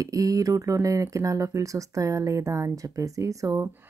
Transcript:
ఈ రూట్లోనే కెనాలా ఫీల్డ్స్ వస్తాయా లేదా అని చెప్పేసి. సో